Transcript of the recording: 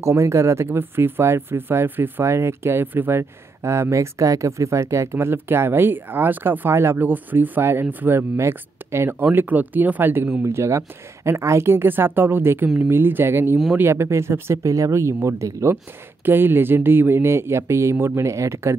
Comment कर रहा था कि भाई free fire free fire free fire है क्या, ये free fire max का है क्या, फ्री फायर क्या है, मतलब क्या है भाई। आज का फाइल आप लोगों को free fire and free fire max and only cloth तीनों फाइल देखने को मिल जाएगा। एंड आइकन के साथ तो आप लोग देखने मिल ही जाएगा। एंड इमोट यहाँ पे सबसे पहले आप लोग इमोट देख लो, क्या ये लेजेंडरी मैंने यहाँ पे ये इमोट मैंने ऐड कर।